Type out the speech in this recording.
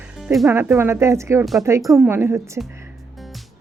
তো এই বানাতে বানাতে আজকে ওর কথাই খুব মনে হচ্ছে।